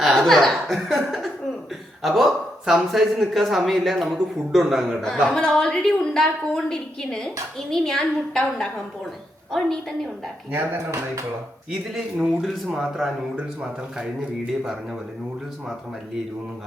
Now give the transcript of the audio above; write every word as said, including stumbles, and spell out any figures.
അത് പറ. അപ്പോ സംസാരിച്ച് നിൽക്കാൻ സമയമില്ല, നമുക്ക് ഫുഡ് ഉണ്ടാകും കേട്ടോ. ബാ. നമ്മൾ ഓൾറെഡി ഉണ്ടാക്കൊണ്ടിരിക്കുന്നു. ഇനി ഞാൻ മുട്ട ഉണ്ടാക്കാൻ പോണ്. ഓ, നീ തന്നെ ഉണ്ടാക്കി. ഞാൻ തന്നെ ഉണ്ടായിക്കോളാം. ഇതില് നൂഡിൽസ് മാത്രം, ആ നൂഡിൽസ് മാത്രം കഴിഞ്ഞ വീഡിയോ പറഞ്ഞ പോലെ നൂഡിൽസ് മാത്രം വലിയ എരിവൊന്നും.